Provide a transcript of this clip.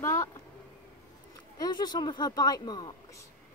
But those are some of her bite marks.